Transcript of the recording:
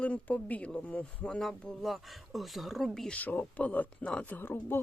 По білому. Вона була з грубішого полотна, з грубого.